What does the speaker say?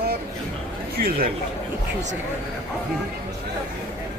250. 250 lira.